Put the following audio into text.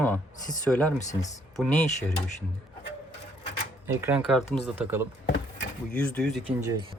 Ama siz söyler misiniz? Bu ne işe yarıyor şimdi? Ekran kartımızı da takalım. Bu %100 ikinci el.